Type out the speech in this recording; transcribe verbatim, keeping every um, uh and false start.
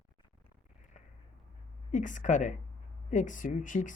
X kare eksi üç x.